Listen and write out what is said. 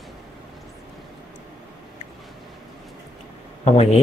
Không có nghĩ.